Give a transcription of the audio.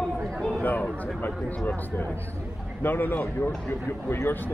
No, my things are upstairs. No. Where you're.